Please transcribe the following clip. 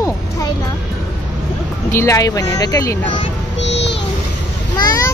छैन। ढिलो आयो भनेर क्या लिन।